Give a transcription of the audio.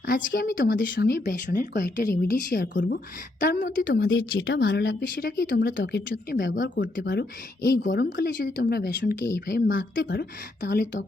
আজকে আমি তোমাদের সঙ্গে বেসনের কয়েকটা রেমেডি শেয়ার করব। তার মধ্যে তোমাদের যেটা ভালো লাগবে সেটাকেই তোমরা ত্বকের যত্নে ব্যবহার করতে পারো। এই গরমকালে যদি তোমরা বেসনকে এইভাবে মাখতে পারো তাহলে ত্বক